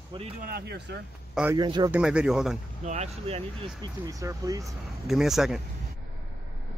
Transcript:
What are you doing out here, sir? You're interrupting my video. Hold on. No, actually, I need you to speak to me, sir, please. Give me a second.